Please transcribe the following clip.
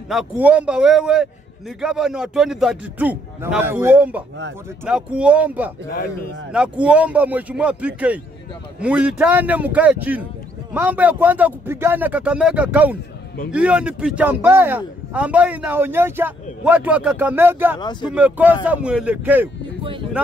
Na kuomba wewe ni gavana wa 2032, na kuomba Mheshimiwa PK muitane, mkae chini. Mambo ya kwanza kupigana Kakamega County, hiyo ni picha mbaya ambayo inaonyesha watu wa Kakamega tumekosa mwelekeo.